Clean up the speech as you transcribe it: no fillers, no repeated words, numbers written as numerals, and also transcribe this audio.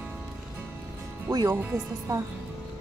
Uy, ojo que esta está.